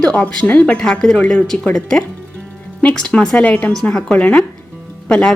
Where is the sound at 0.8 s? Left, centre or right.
Centre.